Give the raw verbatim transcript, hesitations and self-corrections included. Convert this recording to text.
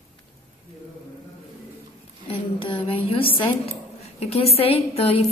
And uh, when you send, you can see the.